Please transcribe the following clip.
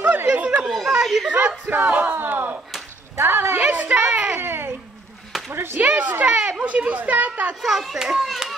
On jest rozwali w życiu. Dalej! Jeszcze! Możesz Jeszcze! Musi być tata, co ty?